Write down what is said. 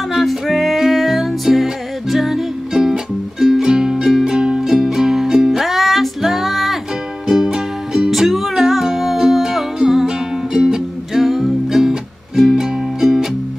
My friends had done it. Last line, too long, doggone.